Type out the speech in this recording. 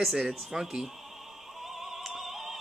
Said, it's funky.